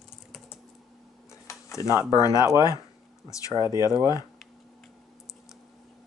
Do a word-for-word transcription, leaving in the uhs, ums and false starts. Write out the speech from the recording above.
Did not burn that way. Let's try the other way.